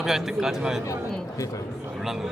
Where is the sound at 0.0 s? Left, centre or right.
Centre.